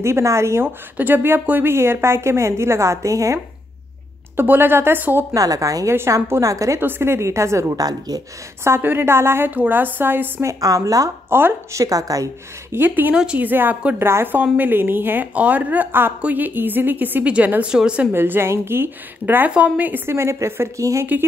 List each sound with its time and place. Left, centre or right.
0.0 s a woman's voice: right
0.9 s a woman's voice: right
4.4 s a woman's voice: right
5.3 s a woman's voice: right
6.8 s a woman's voice: right
8.6 s a woman's voice: right
10.4 s speech: right
11.2 s a woman's voice: right
11.8 s speech: right
12.7 s a woman's voice: right
13.1 s speech: centre
13.4 s a woman's voice: right
18.1 s a woman's voice: right